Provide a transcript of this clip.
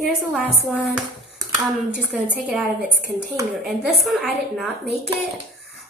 Here's the last one. I'm just going to take it out of its container. And this one, I did not make it.